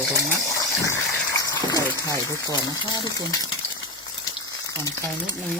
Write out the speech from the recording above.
ลงนะ ใส่ไข่ไปก่อนนะคะทุกคน ผ่อนไฟนิดนึง